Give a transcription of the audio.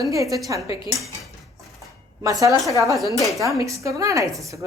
घ्यायचं छानपैकी, मसाला सगळा भाजून घ्यायचा, मिक्स करून आणायचं सगळं.